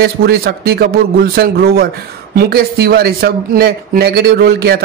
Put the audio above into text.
पुरी, शक्ति कपूर, गुलशन ग्रोवर, मुकेश तिवारी सब ने negative role किया था।